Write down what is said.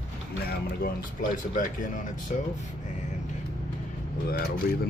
Now I'm gonna go ahead and splice it back in on itself, and that'll be the